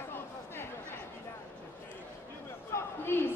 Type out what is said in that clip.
Please.